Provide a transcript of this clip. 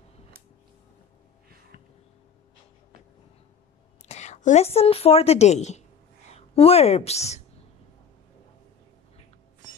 Lesson for the day. Verbs.